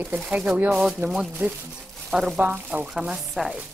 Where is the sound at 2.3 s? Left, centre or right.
Right.